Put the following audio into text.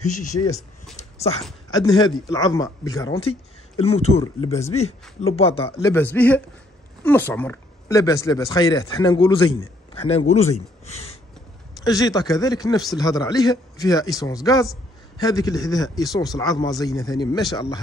هشيشه ياسر. صح، عندنا هذه العظمة بال garantie، ال moteur لباس به، الباطه لباس بها، نص عمر لباس لباس خيرات، حنا نقولوا زينة، حنا نقولوا زينة. الجيطه كذلك نفس الهضرة عليها، فيها essence gaz، هذيك اللي حذاها essence، العظمة زينة ثاني ما شاء الله.